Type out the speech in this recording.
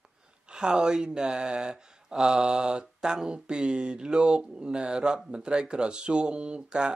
ហើយណែតាំងពីលោករដ្ឋមន្ត្រីក្រសួងការ